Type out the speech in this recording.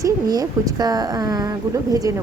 নিয়ে ফুচকাগুলো ভেজে নেব।